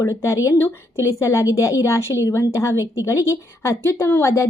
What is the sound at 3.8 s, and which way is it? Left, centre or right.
Speech, left.